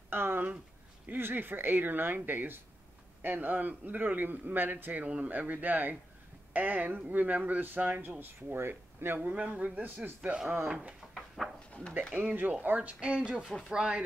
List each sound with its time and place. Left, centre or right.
0.1 s a sound: right
1.0 s speech: right
5.0 s speech: right
9.2 s speech: right
9.8 s a man's voice: right
11.4 s dog: centre
12.1 s speech: right; by 14.0 s centre